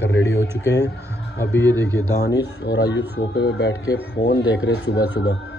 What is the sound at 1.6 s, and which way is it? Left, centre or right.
Speech, centre.